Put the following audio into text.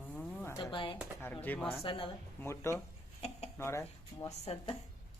ಬಾಯ್. ಅರ್ಜಿ ಮೊಸನದ. ಮುಟ್ಟು ನೋಡ. ಮೊಸಂತ.